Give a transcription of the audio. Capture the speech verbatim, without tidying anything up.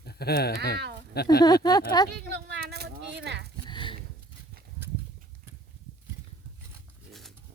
อ้าว กิ้งลงมานะเมื่อกี้น่ะ